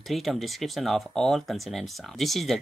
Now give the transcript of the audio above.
Three-term description of all consonant sounds. This is the